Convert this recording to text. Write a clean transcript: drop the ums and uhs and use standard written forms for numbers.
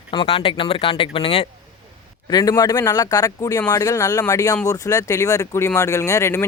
நம்ம contact number contact பண்ணுங்கள். ரெண்டு மாடுமே நல்லா கறக்கக்கூடிய மாடுகள், நல்ல மடியாம்பூர்ஸில் தெளிவாக இருக்கக்கூடிய மாடுகள்ங்க. ரெண்டுமே.